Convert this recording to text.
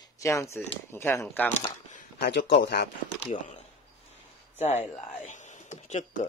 这样子你看很刚好，它就够它用了。再来这个。